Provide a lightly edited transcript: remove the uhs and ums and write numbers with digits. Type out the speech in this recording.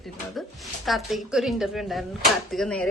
ഇരുന്നത്. കാർത്തികയ്ക്ക് ഒരു ഇന്റർവ്യൂ ഉണ്ടായിരുന്നു. കാർത്തിക നേരെ.